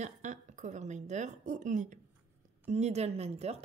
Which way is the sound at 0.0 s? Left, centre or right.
Right.